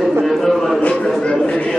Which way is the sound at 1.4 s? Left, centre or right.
Left.